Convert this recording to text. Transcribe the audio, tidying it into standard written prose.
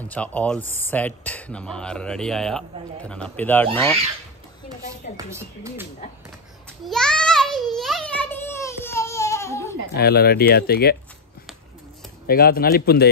ಅಂಚ all set ನಮ್ಮ ready ಆಯ ನನ್ನ ಪಿದಾಡ್ನು. ಎಲ್ಲ ರೆಡಿ ಆತೆಗೆ ಈಗ ಆತ ನಲಿಪುಂದೆ.